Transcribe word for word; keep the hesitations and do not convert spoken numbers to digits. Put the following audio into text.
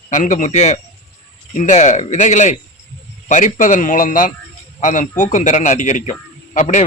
நன்கு முத்திய இந்த விதைகளை பறிப்பதன் மூலம்தான் அதன் பூக்கும் திறன் அதிகரிக்கும். அப்படியே.